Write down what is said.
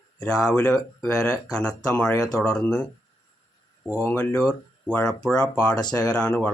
രാവിലെ വരെ കനത്ത മഴയെ തുടർന്ന് ഓങ്ങല്ലൂർ വഴപ്പുഴ പാടശേഖരമാണ്.